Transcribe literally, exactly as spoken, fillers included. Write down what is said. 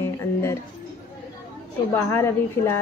अंदर। तो बाहर अभी फ़िलहाल।